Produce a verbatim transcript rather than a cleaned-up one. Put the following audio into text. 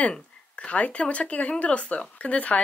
그 아이템을 찾기가 힘들었어요. 근데 다행히.